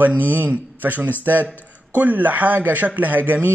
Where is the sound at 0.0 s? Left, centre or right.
Right.